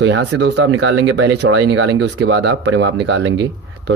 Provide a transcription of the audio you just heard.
तो यहाँ से दोस्तों आप निकाल लेंगे, पहले चौड़ाई निकालेंगे, उसके बाद आप परिमाप निकाल लेंगे। तो